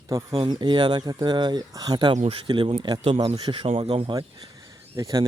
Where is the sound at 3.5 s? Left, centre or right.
Right.